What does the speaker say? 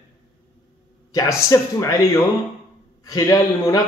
تعسفتم عليهم خلال المناقشة.